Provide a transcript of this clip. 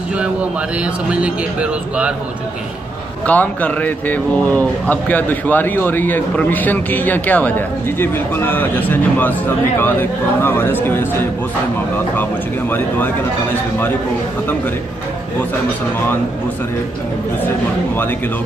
जो है वो हमारे समझ लें कि बेरोज़गार हो चुके हैं। काम कर रहे थे वो, अब क्या दुश्वारी हो रही है परमिशन की या क्या वजह है? जी बिल्कुल, जैसे अंजुम अब्बासी साहब ने कहा कि कोरोना वायरस की वजह से बहुत सारे मामला ख़राब हो चुके हैं। हमारी दुआ है कि अल्लाह ताला इस बीमारी को ख़त्म करे। बहुत सारे मुसलमान, बहुत सारे दूसरे ममालिक के लोग।